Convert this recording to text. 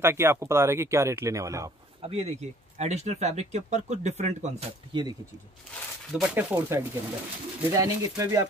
ताकि आपको पता रहे कि क्या रेट लेने वाले हैं आप। अब ये देखिए एडिशनल फैब्रिक के ऊपर कुछ डिफरेंट कॉन्सेप्ट, ये देखिए चीजें, दुपट्टे फोर साइड के अंदर डिजाइनिंग इसमें भी।